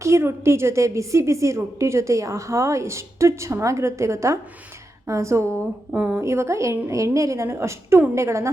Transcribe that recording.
ಅಕ್ಕಿ ರೊಟ್ಟಿ ಜೊತೆ, ಬಿಸಿ ಬಿಸಿ ರೊಟ್ಟಿ ಜೊತೆ ಆಹಾ ಎಷ್ಟು ಚೆನ್ನಾಗಿರುತ್ತೆ ಗೊತ್ತಾ. ಸೊ ಇವಾಗ ಎಣ್ಣೆಯಲ್ಲಿ ನಾನು ಅಷ್ಟು ಉಂಡೆಗಳನ್ನು.